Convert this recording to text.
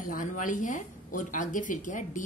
ढलान वाली है और आगे फिर क्या है, डी।